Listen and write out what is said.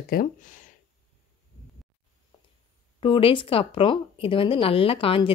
2 டேஸ்க்கு அப்புறம் இது வந்து நல்லா காஞ்சி.